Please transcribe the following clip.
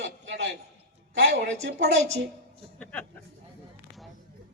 लढायला. काय होण्याचे पडायचे.